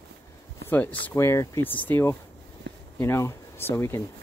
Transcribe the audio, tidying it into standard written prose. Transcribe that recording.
foot square piece of steel, you know, so we can